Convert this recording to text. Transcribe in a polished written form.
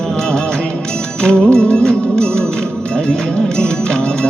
ഓ കരിയാടി പാടാ.